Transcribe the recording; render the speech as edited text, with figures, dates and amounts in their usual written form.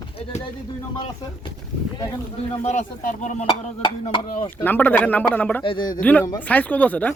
এই যে 2 নম্বর আছে, দেখেন 2 নম্বর আছে। তারপরে মনে করো যে 2 নম্বরের অবস্থা। নাম্বারটা দেখেন, নাম্বারটা। এই যে 2 নম্বর। সাইজ কত আছে এটা?